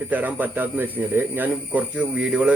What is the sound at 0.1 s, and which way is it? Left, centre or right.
Speech, right.